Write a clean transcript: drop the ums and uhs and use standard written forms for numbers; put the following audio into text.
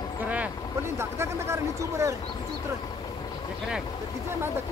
करे। बोली धक धक न कर, नीचे ऊपर है, नीचे उतर। करे। धक्की जे, मैं धक्की।